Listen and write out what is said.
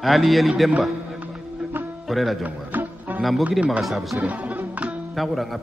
Ali Yeli Demba. Korera jongo. Nan bogidi maxa sabu sere. Taxura ŋa.